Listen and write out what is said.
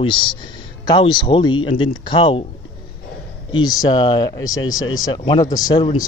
Cow is holy, and then cow is one of the servants.